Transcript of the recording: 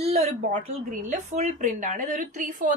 നല്ലൊരു ബോട്ടിൽ ഗ്രീനിൽ full print ആണ്. ഇതൊരു 3/4.